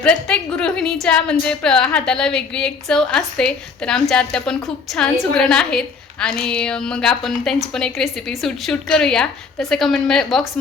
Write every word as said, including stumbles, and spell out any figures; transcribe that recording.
प्रत्येक गृहिणीच्या म्हणजे प्र- हाताला वेगळी एक चव असते. तर आमच्या आत्या पण खूप छान सुगरण आहेत आणि मग आपण त्यांची पण एक recipe shoot shoot करूया. तसं कमेंट बॉक्स.